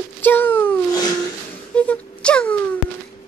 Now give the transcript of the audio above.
Joy. Joy.